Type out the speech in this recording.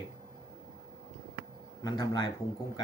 มันทำลายภูมิคุ้มกัน